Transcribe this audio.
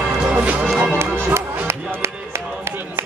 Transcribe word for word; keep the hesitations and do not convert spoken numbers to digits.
Hier haben die nächsten.